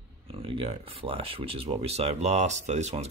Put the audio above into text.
There we go, flash, which is what we saved last. So this one's